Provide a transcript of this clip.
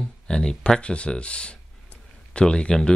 And he practices till he can do